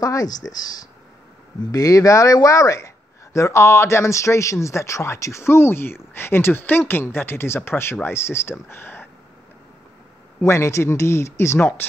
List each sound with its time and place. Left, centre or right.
0.0 s speech: left
1.7 s speech: left
10.4 s speech: left